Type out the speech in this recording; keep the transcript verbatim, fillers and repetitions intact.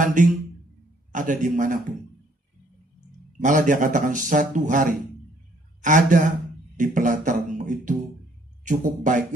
Dibanding ada dimanapun. Malah dia katakan satu hari ada di pelataranmu itu cukup baik.